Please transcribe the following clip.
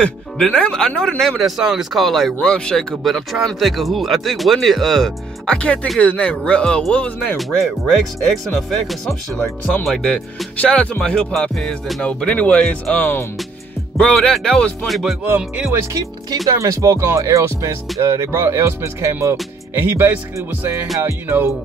The name, I know the name of that song is called like Rump Shaker, but I'm trying to think of who. I think, wasn't it, I can't think of his name. What was his name? Rex X and Effect or some shit, like something like that. Shout out to my hip hop heads that know. But anyways, bro, that was funny. But anyways, Keith Thurman spoke on Errol Spence. They brought Errol Spence came up, and he basically was saying how, you know,